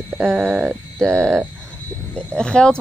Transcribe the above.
De geld.